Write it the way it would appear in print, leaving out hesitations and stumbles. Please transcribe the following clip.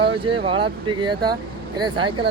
છે, વાળા તૂટી ગયા હતા એટલે સાયકલ.